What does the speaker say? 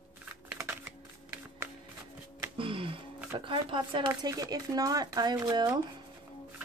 If a card pops out, I'll take it. If not, I will.